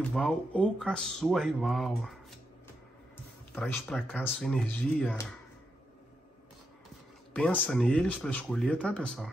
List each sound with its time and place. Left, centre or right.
0.1 s speech: centre
3.5 s speech: centre
7.3 s speech: centre